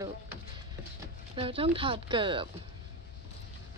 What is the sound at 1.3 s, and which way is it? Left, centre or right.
Speech, centre.